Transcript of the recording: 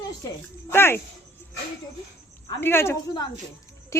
তাই? ঠিক আছে। ওষুধ আনতে।